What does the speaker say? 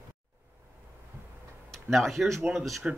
Now, here's one of the scriptures.